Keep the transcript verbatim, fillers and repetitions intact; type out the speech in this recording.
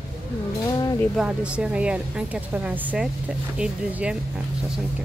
Voilà, les barres de céréales un quatre-vingt-sept et le deuxième à soixante-quinze.